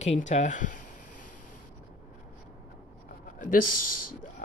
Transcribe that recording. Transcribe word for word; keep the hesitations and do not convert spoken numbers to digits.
Quinta. This.